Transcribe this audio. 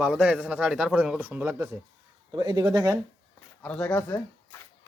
ভালো দেখা যাচ্ছে না শাড়ি, তারপরে দেখেন কত সুন্দর লাগতেছে। তবে এদিকে দেখেন আরো জায়গা আছে।